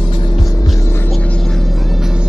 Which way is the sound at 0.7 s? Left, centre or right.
Left.